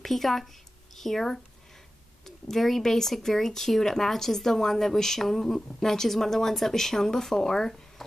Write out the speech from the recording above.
Peacock here. Very basic, very cute. It matches the one that was shown, matches one of the ones that was shown before.